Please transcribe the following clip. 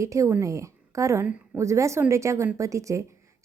ठेवू नये, कारण उजव्या सोंडेच्या गणपतीचे.